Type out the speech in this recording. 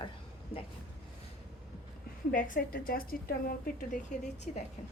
দেখেন ব্যাক সাইডটা জাস্ট একটু আমি অল্প একটু দেখিয়ে দিচ্ছি, দেখেন।